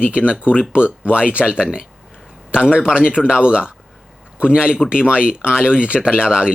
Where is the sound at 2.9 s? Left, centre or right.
Right.